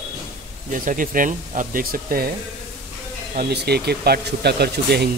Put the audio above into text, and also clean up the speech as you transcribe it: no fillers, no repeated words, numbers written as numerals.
जैसा कि फ्रेंड आप देख सकते हैं, हम इसके एक एक पार्ट छुट्टा कर चुके हैं।